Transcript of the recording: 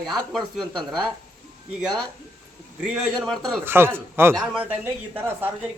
ಯಾಕೆ ಮಾಡಿಸ್ತೀವಿ ಅಂತಂದ್ರ, ಈಗ ಗೃಹ ಯೋಜನೆ ಮಾಡ್ತಾರಲ್ಲ, ಹೌದು. ಪ್ಲಾನ್ ಮಾಡೋ ಟೈಮ್ನಾಗ ಈ ತರ ಸಾರ್ವಜನಿಕ.